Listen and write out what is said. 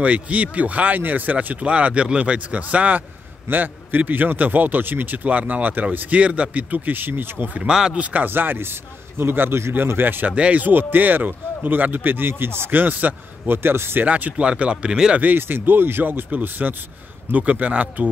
A equipe, o Rainer será titular, Aderlan vai descansar, né? Felipe Jonathan volta ao time titular na lateral esquerda, Pituca e Schmidt confirmados, Casares no lugar do Juliano veste a 10, o Otero no lugar do Pedrinho que descansa. O Otero será titular pela primeira vez, tem 2 jogos pelo Santos no Campeonato